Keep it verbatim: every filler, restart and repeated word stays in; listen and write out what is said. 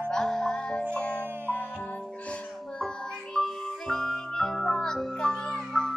Bahagiakan mengiringi langkahmu.